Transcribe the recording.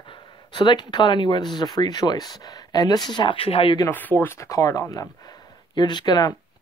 So they can cut anywhere. This is a free choice. And this is actually how you're going to force the card on them. You're just going to